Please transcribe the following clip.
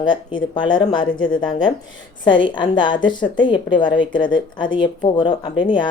இது பலரும் அறிஞ்சது தாங்க. சரி, அந்த அதிர்ஷ்டத்தை எப்படி வர வைக்கிறது, அது எப்போ வரும் அப்படின்னு.